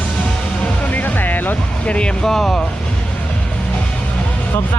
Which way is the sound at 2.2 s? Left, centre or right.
Centre.